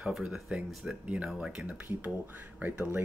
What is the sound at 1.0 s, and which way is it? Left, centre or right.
Speech, centre.